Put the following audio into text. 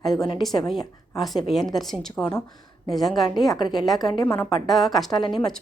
అదిగోనండి శివయ్య. ఆ శివయ్యని దర్శించుకోవడం నిజంగా అండి అక్కడికి వెళ్ళాకండి మనం పడ్డ కష్టాలన్నీ.